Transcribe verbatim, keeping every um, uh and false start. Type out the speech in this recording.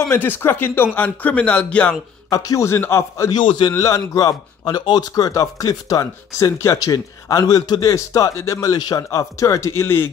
Government is cracking down on criminal gang accusing of using land grab on the outskirts of Clifton, Saint Catherine, and will today start the demolition of thirty illegal.